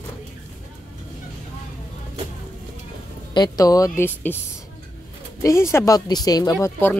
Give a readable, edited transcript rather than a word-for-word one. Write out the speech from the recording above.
Ito, this is about the same, about 4.